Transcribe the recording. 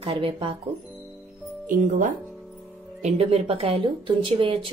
కరివేపాకు, ఇంగువ, ఎండుమిరపకాయలు తుంచి వేయచ్చు.